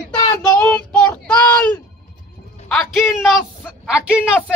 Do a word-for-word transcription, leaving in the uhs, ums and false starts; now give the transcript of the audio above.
Un portal. Aquí no, aquí no se.